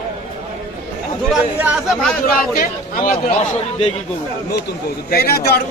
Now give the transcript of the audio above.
জোড়া নিয়ে আছে ভাই, জোড়া আছে, আমরা জোড়া। দেখি কবুতর, নতুন কবুতর। এটা।